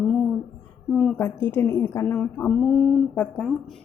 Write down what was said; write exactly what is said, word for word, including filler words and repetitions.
அம்முன்னு கத்திட்டு நீ கண்ணை அம்முன்னு கத்தவும்.